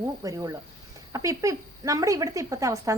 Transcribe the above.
വരുള്ളൂ. അപ്പോൾ ഇപ്പം നമ്മുടെ ഇവിടുത്തെ ഇപ്പോഴത്തെ അവസ്ഥ.